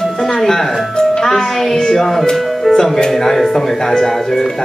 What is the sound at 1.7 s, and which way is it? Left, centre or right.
Music, centre.